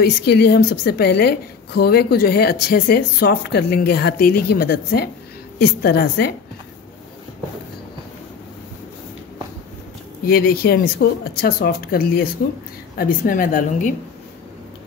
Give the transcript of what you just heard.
तो इसके लिए हम सबसे पहले खोवे को जो है अच्छे से सॉफ्ट कर लेंगे हथेली की मदद से, इस तरह से। ये देखिए हम इसको अच्छा सॉफ्ट कर लिए इसको। अब इसमें मैं डालूँगी।